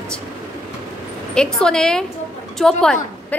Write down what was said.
154.